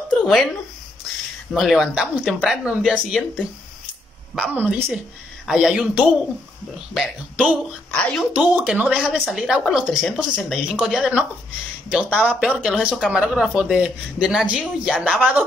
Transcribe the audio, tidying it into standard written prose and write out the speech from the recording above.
Bueno, nos levantamos temprano un día siguiente. Vámonos, dice. Ahí hay un tubo. Verga, un tubo. Hay un tubo que no deja de salir agua los 365 días del no. Yo estaba peor que los esos camarógrafos de Nat Geo y andaba.